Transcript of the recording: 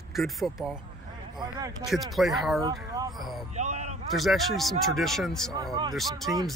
Good football. Kids play hard. There's actually some traditions. There's some teams.